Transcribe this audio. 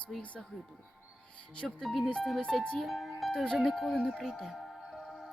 Своїх загиблих, щоб тобі не снилися ті, хто вже ніколи не прийде.